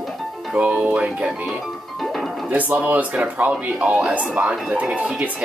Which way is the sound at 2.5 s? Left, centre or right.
Right.